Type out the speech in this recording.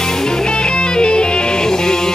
(no speech)